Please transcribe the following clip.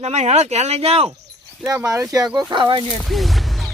તમે હેડો ક્યાં લઈ જાઓ. એટલે મારે શેકો ખાવાની હતી.